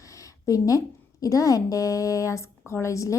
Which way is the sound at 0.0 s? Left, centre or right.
Left.